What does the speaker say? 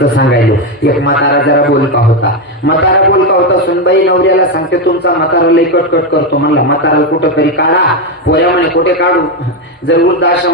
सांगायलो, एक म्हातारा जरा बोलका होता, म्हातारा बोलका होता. सुनबाई नवऱ्याला सांगते, तुमचा म्हातारा लय कटकट करतो. म्हणला, म्हातारा कुठं तरी काढा. पोऱ्या म्हणे, कुठे काढू? जर वृद्धाश्रम.